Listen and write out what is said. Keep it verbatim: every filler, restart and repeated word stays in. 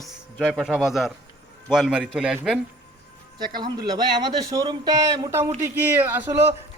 জয়পাশা বাজার, বোয়ালমারি চলে আসবেন। যাক আলহামদুলিল্লাহ। ভাই, আমাদের শোরুমটায় মোটামুটি কি আসলে?